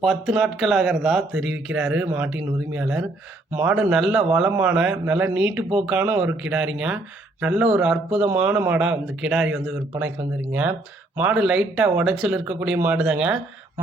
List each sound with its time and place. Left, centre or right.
0.0 s speech: centre
11.2 s speech: centre